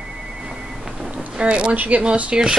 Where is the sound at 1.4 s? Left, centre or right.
Right.